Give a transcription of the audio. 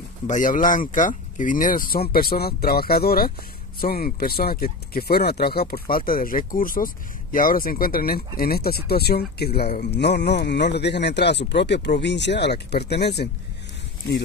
Bahía Blanca, que vinieron, son personas trabajadoras, son personas que fueron a trabajar por falta de recursos y ahora se encuentran en esta situación que no les dejan entrar a su propia provincia a la que pertenecen. Y